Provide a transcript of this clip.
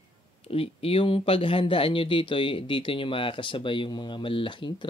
Yung paghandaan nyo dito, dito nyo makakasabay yung mga malalaking truck.